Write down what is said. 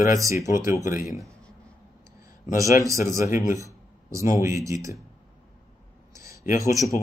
Федерації проти України. На жаль, серед загиблих знову є діти. Я хочу